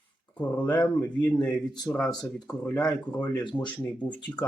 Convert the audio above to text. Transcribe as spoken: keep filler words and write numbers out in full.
королем, він відсурався від короля, і король змушений був тікати.